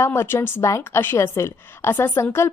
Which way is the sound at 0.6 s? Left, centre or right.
Left.